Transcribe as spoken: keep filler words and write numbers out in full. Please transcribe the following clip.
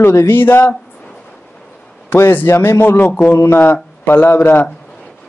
De vida, pues llamémoslo con una palabra.